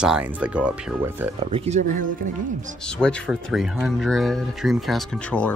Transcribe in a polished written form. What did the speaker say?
Signs that go up here with it. But Ricky's over here looking at games. Switch for 300, Dreamcast controller.